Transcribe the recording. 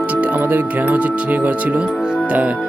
আমাদের গ্রামে হচ্ছে টিনের ঘর ছিল। তা।